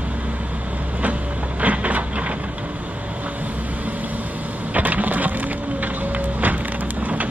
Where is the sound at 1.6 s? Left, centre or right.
Right.